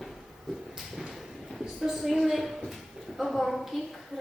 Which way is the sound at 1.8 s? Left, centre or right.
Centre.